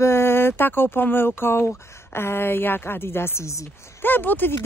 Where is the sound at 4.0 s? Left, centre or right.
Left.